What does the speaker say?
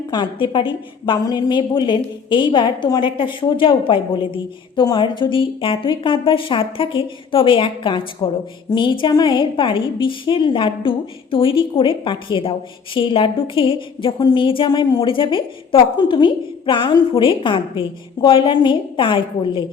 কাঁদতে পারি? বামুনের মেয়ে বললেন, এইবার তোমার একটা সোজা উপায় বলে দিই। তোমার যদি এতই কাঁদবার স্বাদ থাকে তবে এক কাজ করো, মেয়ে জামাইয়ের বাড়ি বিষের লাড্ডু তৈরি করে পাঠিয়ে দাও। সেই লাড্ডু খেয়ে যখন মেয়ে জামাই মরে যাবে তখন তুমি প্রাণ ভরে কাঁদবে। গয়লার মেয়ে তাই করলে।